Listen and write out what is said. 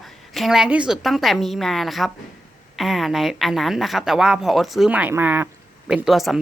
แข็งแรงที่สุดตั้งแต่มีมานะครับ ในอันนั้นนะครับ แต่ว่าพออดซื้อใหม่มาเป็นตัวสำ